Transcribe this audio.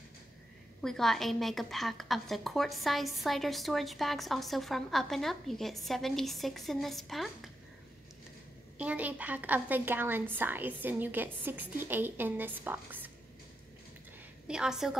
We got a mega pack of the quart size slider storage bags, also from UpNUp. You get 76 in this pack. And a pack of the gallon size, and you get 68 in this box. We also